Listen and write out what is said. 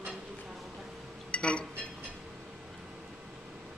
Ciao.